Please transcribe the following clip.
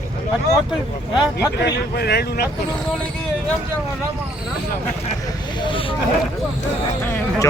આ 34, હે, 36.